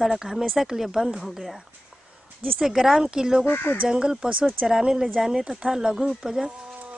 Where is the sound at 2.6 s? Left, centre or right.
Centre.